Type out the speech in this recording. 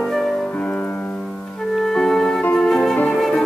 (no speech)